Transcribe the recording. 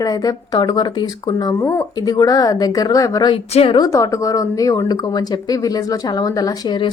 ఇక్కడైతే తోటకూర తీసుకున్నాము. ఇది కూడా దగ్గరగా ఎవరో ఇచ్చారు, తోటకూర ఉంది వండుకోమని చెప్పి. విలేజ్లో చాలా మంది అలా షేర్.